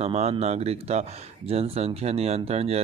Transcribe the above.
समान नागरिकता, जनसंख्या नियंत्रण।